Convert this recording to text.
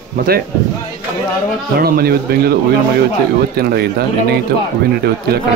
ಮತ್ತು ನೋಡೋಣ ಬನ್ನಿ, ಇವತ್ತು ಬೆಂಗಳೂರು ಹೂವಿನ ಮಾರ್ಕೆಟ್ ಇವತ್ತೇನಾಗಿದೆ, ನಿನ್ನೆಗಿಂತ ಹೂವಿನ ರೇಟ್ ಇವತ್ತಿಲ್ಲ.